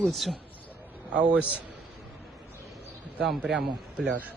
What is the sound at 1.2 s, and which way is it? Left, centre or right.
Speech, right.